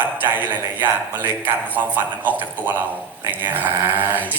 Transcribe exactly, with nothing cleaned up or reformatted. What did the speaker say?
ปัจจัยหลาย ๆ อย่าง มันเลยกันความฝันนั้นออกจากตัวเราอะไรเงี้ยครับ อ่า